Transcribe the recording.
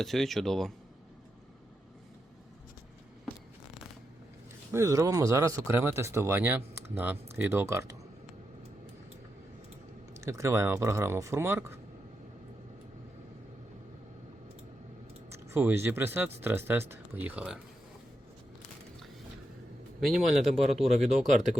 Працює чудово. Ну і зробимо зараз окреме тестування на відеокарту. Відкриваємо програму Furmark. Full HD preset, стрес-тест, поїхали. Мінімальна температура відеокарти.